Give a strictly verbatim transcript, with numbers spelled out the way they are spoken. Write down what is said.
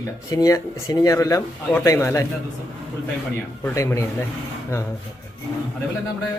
ശനി ശനി ഞായറെല്ലാം ഓവർ ടൈമാ അല്ലേ? എല്ലാ ദിവസവും ഫുൾ ടൈം പണിയാണ്. ഫുൾ ടൈം പണിയല്ലേ? ആ ആ ആ. അതേപോലെ തന്നെ നമ്മുടെ.